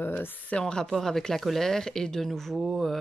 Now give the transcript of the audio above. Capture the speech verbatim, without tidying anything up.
C'est en rapport avec la colère et de nouveau,